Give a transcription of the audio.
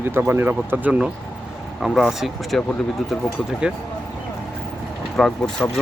বা নিরাপত্তার জন্য আমরা আছি কুষ্টিয়া পল্লী বিদ্যুতের পক্ষ থেকে প্রাগপুর সাবজোন।